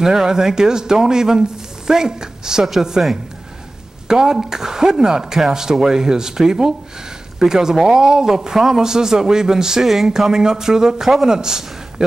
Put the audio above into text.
There, I think, is don't even think such a thing. God could not cast away his people because of all the promises that we've been seeing coming up through the covenants.